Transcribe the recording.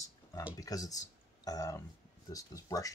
Because it's this brushed.